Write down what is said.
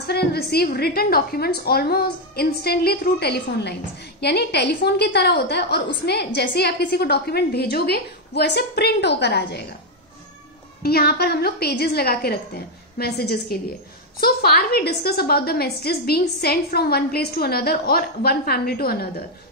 And receive written documents almost instantly through telephone lines. यानी telephone की तरह होता है और उसमें जैसे ही आप किसी को डॉक्यूमेंट भेजोगे वो ऐसे प्रिंट होकर आ जाएगा। यहाँ पर हम लोग पेजेस लगा के रखते हैं मैसेजेस के लिए। So far we discuss about the messages being sent from one place to another और one family to another.